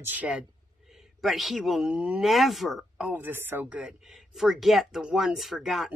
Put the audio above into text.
But he will never, oh, this is so good, forget the ones forgotten.